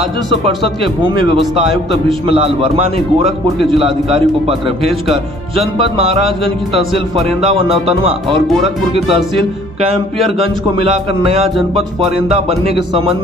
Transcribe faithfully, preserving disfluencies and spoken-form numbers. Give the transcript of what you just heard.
राजस्व परिषद के भूमि व्यवस्था आयुक्त भीष्मलाल वर्मा ने गोरखपुर के जिलाधिकारी को पत्र भेजकर जनपद महाराजगंज की तहसील फरेंदा व नौतनवा और गोरखपुर की तहसील कैंपियरगंज को मिलाकर नया जनपद फरेंदा बनने के संबंध।